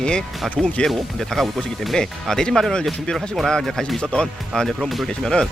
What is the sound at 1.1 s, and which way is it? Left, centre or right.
Speech, centre.